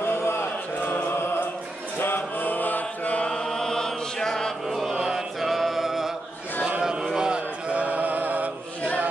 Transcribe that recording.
Shavua Tov, Shavua Tov, Shavua Tov.